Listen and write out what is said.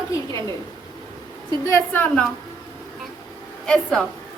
നോക്കിയിരിക്കും രണ്ടുപേരും. സിദ്ധു എസ് ഓ? എസ്സോ?